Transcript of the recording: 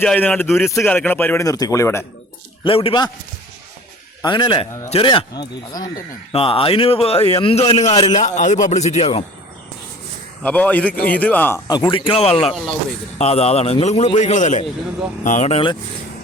ആയത് ദുരിസ് കലക്കണ പരിപാടി നിർത്തിക്കോളി ഇവിടെ, അല്ലേ കുട്ടിപ്പാ? അങ്ങനെയല്ലേ ചെറിയ? ആ, അതിന് എന്തായാലും കാര്യമില്ല, അത് പബ്ലിസിറ്റി ആക്കണം. അപ്പോൾ ഇത് കുടിക്കണ വെള്ളം അതാണ് നിങ്ങളും കൂടെ ഉപയോഗിക്കണതല്ലേ? ആ, കേട്ടോ നിങ്ങൾ.